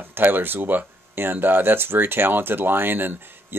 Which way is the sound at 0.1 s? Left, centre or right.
Right.